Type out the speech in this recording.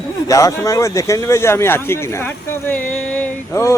যাওয়ার সময় একবার দেখে নেবে যে আমি আছি কিনা। ও।